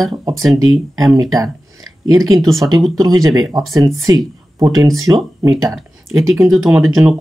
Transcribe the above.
Option D ammeter. এর কিন্তু সঠিক উত্তর হয়ে যাবে option C potentiometer. এটি কিন্তু তোমাদের জন্য।